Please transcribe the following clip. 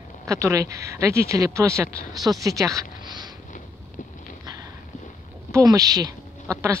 Которые родители просят в соцсетях помощи от